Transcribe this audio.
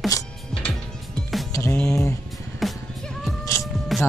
Tre.